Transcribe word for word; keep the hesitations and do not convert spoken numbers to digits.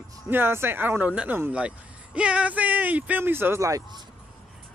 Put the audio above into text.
You know what I'm saying? I don't know nothing of them. Like, you know what I'm saying? You feel me? So it's like,